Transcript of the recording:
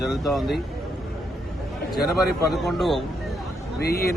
జరుగుతూ ఉంది. జనవరి 11 1000.